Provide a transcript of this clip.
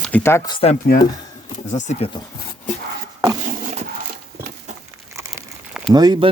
I tak wstępnie zasypię to. No i